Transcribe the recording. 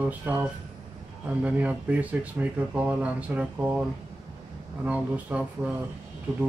Stuff, and then you have basics, make a call, answer a call, and all those stuff, to do.